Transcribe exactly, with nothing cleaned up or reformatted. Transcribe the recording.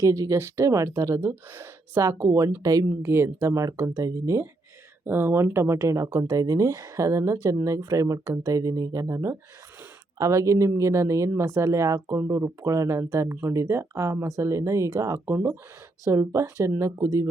K ಜಿಗಷ್ಟೇ ಮಾಡ್ತಾಯಿರೋದು, ಸಾಕು one ಟೈಮ್ಗೆ ಅಂತ ಮಾಡ್ಕೊತಾ ಇದ್ದೀನಿ. ಒಂದು ಟೊಮೆಟೊ ಹಣ್ಣು ಹಾಕ್ಕೊತಾ ಇದ್ದೀನಿ. ಅದನ್ನು ಚೆನ್ನಾಗಿ ಫ್ರೈ ಮಾಡ್ಕೊತಾ ಇದ್ದೀನಿ ಈಗ ನಾನು. ಆವಾಗೆ ನಿಮಗೆ ನಾನು ಏನು ಮಸಾಲೆ ಹಾಕ್ಕೊಂಡು ರುಬ್ಕೊಳ್ಳೋಣ ಅಂತ ಅಂದ್ಕೊಂಡಿದ್ದೆ, ಆ ಮಸಾಲೆನ ಈಗ ಹಾಕ್ಕೊಂಡು ಸ್ವಲ್ಪ ಚೆನ್ನಾಗಿ ಕುದಿ.